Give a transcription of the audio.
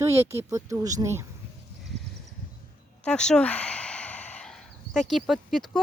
Який потужний. Так що такі підкопки.